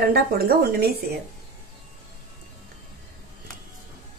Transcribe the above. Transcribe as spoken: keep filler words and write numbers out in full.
ரெண்டாக போடுங்க, ஒன்றுமே செய்யாது.